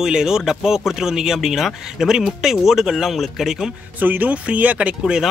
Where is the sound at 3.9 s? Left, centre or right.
Right.